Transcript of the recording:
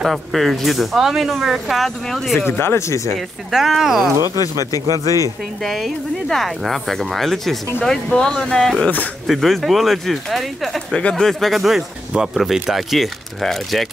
Tá perdido. Homem no mercado, meu Deus. Esse aqui dá, Letícia? Esse dá, ó. Ô, louco, Letícia, mas tem quantos aí? Tem 10 unidades. Não, pega mais, Letícia. Tem 2 bolos, né? Tem 2 bolos, Letícia. Pera, então. Pega dois, pega dois. Vou aproveitar aqui. É, o Jack.